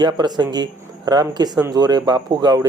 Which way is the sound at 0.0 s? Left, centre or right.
Centre.